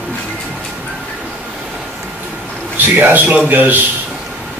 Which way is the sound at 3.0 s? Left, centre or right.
Right.